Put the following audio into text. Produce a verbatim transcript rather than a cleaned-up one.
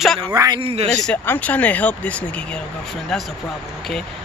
Listen, I'm trying to help this nigga get a girlfriend. That's the problem, okay?